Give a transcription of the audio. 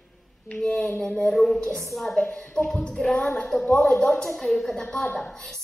Njene me ruke slabe, poput grana topole dočekaju kada padam.